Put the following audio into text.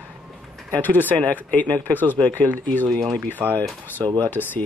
AnTuTu is saying 8 megapixels, but it could easily only be 5, so we'll have to see.